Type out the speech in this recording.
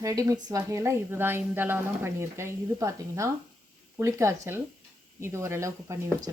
Readymix வகையில் இதுதான் இந்த அளவெல்லாம் பண்ணியிருக்கேன். இது பார்த்திங்கன்னா புளிக்காய்ச்சல், இது ஓரளவுக்கு பண்ணி வச்சுருக்கேன்.